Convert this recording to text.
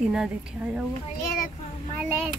सीना देखे आया हुआ। और ये देखो।